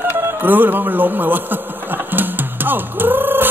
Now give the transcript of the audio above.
กรูแล้วมันล้มไหมวะ เอ้า